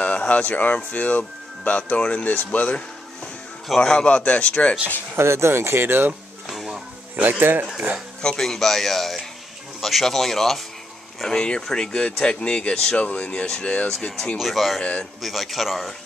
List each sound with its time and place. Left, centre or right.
0.0 s speech: left
3.8 s speech: centre
5.1 s speech: right
6.4 s a sound: centre
7.2 s speech: right
8.2 s speech: centre
14.4 s speech: centre
14.8 s speech: left
15.2 s speech: centre